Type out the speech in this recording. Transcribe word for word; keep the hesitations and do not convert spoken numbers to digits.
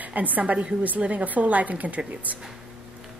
And somebody who is living a full life and contributes.